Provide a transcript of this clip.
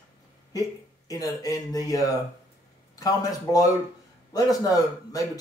In the comments below, let us know. Maybe.